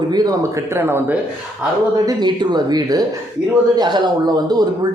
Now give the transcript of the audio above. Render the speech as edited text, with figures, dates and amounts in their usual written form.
வீடு நம்ம கட்டுறேன்னா வந்து 60 அடி நீட்டுள்ள வீடு, 20 அடி அகலம் உள்ள வந்து ஒரு.